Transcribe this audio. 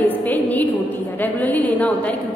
Base पे need होती है, रेगुलरली लेना होता है। क्योंकि।